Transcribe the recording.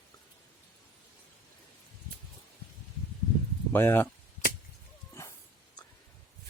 Bayağı.